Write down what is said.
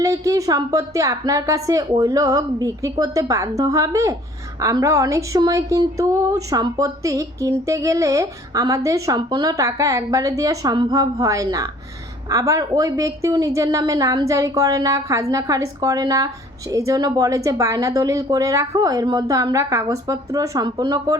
কি সম্পত্তি আপনার কাছে ওই লোক বিক্রি করতে বাধ্য হবে? আমরা অনেক সময় কিন্তু সম্পত্তি কিনতে গেলে আমাদের সম্পূর্ণ টাকা একবারে দেওয়া সম্ভব হয় না। আবার ওই ব্যক্তিও নিজের নামে নামজারি করে না, খাজনা খারিজ করে না, এই জন্য বলে যে বায়না দলিল করে রাখো, এর মধ্যে আমরা কাগজপত্র সম্পূর্ণ করে।